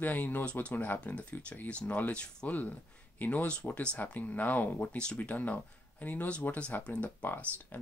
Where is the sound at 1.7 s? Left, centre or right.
Centre.